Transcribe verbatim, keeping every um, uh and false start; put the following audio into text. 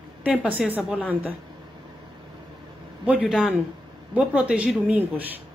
Tem paciência, bolanta. Bo ajudando, bo proteger Domingos.